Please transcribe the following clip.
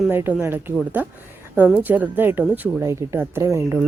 നന്നായിട്ടൊന്ന് ഇളക്കി കൊടുത്താൽ അതൊന്ന് ചെറുതായിട്ടൊന്ന് ചൂടായി കിട്ടും, അത്രേ വേണ്ടുള്ളൂ.